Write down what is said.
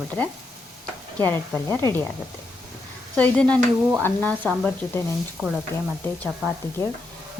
ಬಿಟ್ಟರೆ ಕ್ಯಾರೆಟ್ ಪಲ್ಯ ರೆಡಿ ಆಗುತ್ತೆ. ಸೊ ಇದನ್ನು ನೀವು ಅನ್ನ ಸಾಂಬಾರು ಜೊತೆ ನೆಂಚ್ಕೊಳ್ಳೋಕ್ಕೆ ಮತ್ತು ಚಪಾತಿಗೆ.